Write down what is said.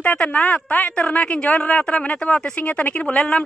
Te na ta te rena kin join rena tana mene tebo tising ete nikin bu lel nam.